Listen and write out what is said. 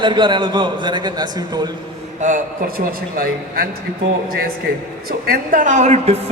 എല്ലാവർക്കും അറിയാലോ, ഇപ്പോൾ ജനകൻ, as you told, കുറച്ച് വർഷങ്ങളായി, ആൻഡ് ഇപ്പോൾ JSK. So എന്താണ് ആ ഒരു ഡിഫറൻസ്?